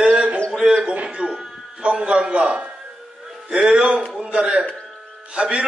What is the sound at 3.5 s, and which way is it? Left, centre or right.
A man's voice, right.